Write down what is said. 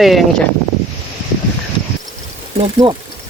งจ้ะ นวบๆ